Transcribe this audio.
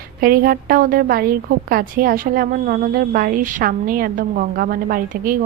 ফেরিঘাটটা ওদের বাড়ির খুব কাছেই। আসলে আমার ননদের বাড়ির সামনেই একদম গঙ্গা, মানে বাড়ি থেকেই।